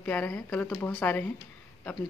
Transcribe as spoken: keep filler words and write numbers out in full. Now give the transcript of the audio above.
प्यारा है। कलर तो बहुत सारे हैं, अपने।